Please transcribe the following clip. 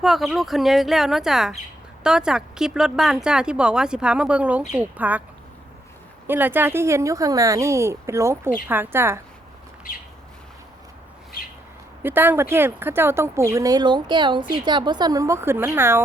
พ่อกับลูกข้าวเหนียวอีกแล้วเนาะจ้ะต่อจากคลิปรถบ้านจ้าที่บอกว่าสิพามาเบิ่งโรงปลูกผัก นี่แหละจ้าที่เห็นอยู่ข้างหน้านี่เป็นโรงปลูกผักจ้า อยู่ต่างประเทศเขาเจ้าต้องปลูกอยู่ในโรงแก้วจังซี่จ้าบ่ซั่นมันบ่ขึ้นมันหนาว